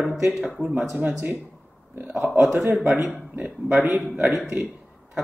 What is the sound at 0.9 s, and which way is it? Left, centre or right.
Speech, right.